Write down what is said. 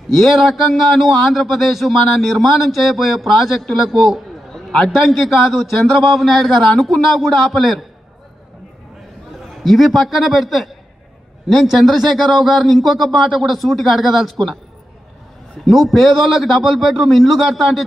ఏ రకంగానూ ఆంధ్రప్రదేశ్ మన నిర్మాణం చేయబోయే ప్రాజెక్టులకు అడ్డంకి కాదు. చంద్రబాబు నాయుడు గారు అనుకున్నా కూడా ఆపలేరు. ఇవి పక్కన పెడితే నేను చంద్రశేఖరరావు గారిని ఇంకొక మాట కూడా సూటిగా అడగదలుచుకున్నా. నువ్వు పేదోళ్ళకి డబుల్ బెడ్రూమ్ ఇండ్లు కడతా అంటే